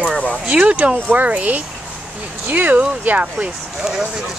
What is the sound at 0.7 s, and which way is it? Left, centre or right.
Speech, right.